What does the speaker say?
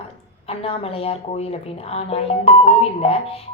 அண்ணாமலையார் கோயில் அப்படின்னு. ஆனால் இந்த கோவிலில்.